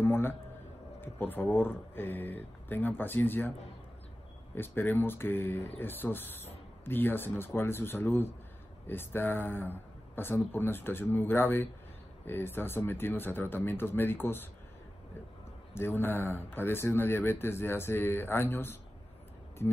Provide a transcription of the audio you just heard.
Mola, que por favor tengan paciencia. Esperemos que estos días en los cuales su salud está pasando por una situación muy grave, está sometiéndose a tratamientos médicos, padece de una diabetes de hace años, tiene